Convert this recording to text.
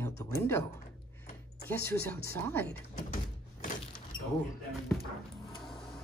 Out the window. Guess who's outside? Oh.